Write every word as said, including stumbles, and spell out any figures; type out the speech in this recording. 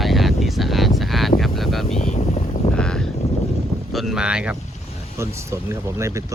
ายหาดที่สะอาดสะอาดครับ แล้วก็มี อ่า ต้นไม้ครับอ่าต้นสนครับผมในเป็นต้น